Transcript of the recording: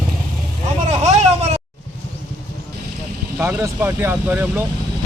Congress party ఆధ్వర్యంలో.